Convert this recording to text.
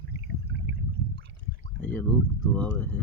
હજી ઉગતું આવે છે.